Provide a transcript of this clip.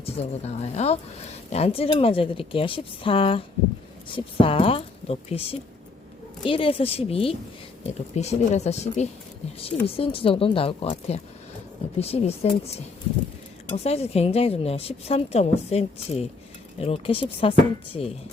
정도 나와요. 네, 안지름만 재드릴게요. 14, 14, 높이 11에서 12, 네, 높이 11에서 12, 네, 12cm 정도는 나올 것 같아요. 높이 12cm. 사이즈 굉장히 좋네요. 13.5cm, 이렇게 14cm.